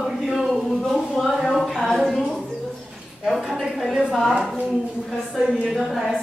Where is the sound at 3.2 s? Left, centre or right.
Centre.